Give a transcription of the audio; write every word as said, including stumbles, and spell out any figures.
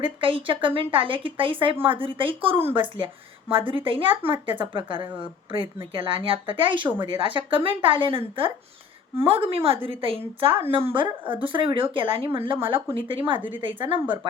काहीच्या comment आल्या की ताईसाहेब माधुरीताई करून बसल्या, माधुरीताईने आत्महत्याचा प्रकार अ, प्रयत्न केला आणि आत्ता त्या आयशोमध्ये आहेत. अशा कमेंट आल्यानंतर मग मी माधुरीताईंचा नंबर अ, दुसरा व्हिडिओ केला आणि म्हणलं मला कुणीतरी माधुरीताईचा नंबर.